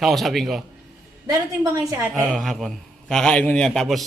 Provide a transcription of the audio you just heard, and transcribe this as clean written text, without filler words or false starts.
Kakausapin ko. Darating ba ngayon si ate? Oo, hapon. Kakain mo niyan. Tapos.